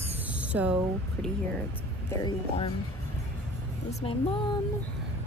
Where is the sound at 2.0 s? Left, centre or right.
Centre.